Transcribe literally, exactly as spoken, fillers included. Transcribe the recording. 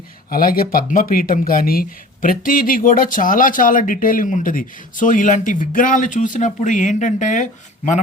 అలాగే పద్మపీఠం కానీ, ప్రతిదీ కూడా చాలా చాలా డీటెయిలింగ్ ఉంటుంది. సో ఇలాంటి విగ్రహాలు చూసినప్పుడు ఏంటంటే మనం.